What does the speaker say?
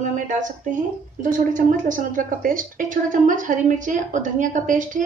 में डाल सकते हैं। 2 छोटे चम्मच लहसुन अदरक का पेस्ट, 1 छोटा चम्मच हरी मिर्ची और धनिया का पेस्ट है।